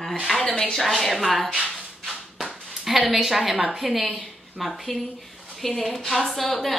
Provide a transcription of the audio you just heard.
I had to make sure I had my penne pasta up there.